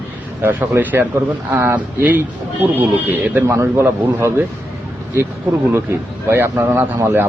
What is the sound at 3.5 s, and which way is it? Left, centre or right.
A man's voice, right.